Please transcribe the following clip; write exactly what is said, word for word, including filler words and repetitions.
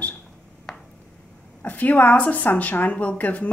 A few hours of sunshine will give